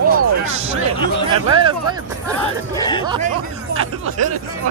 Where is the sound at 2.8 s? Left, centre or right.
Centre.